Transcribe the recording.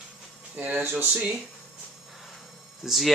And as you'll see, the Z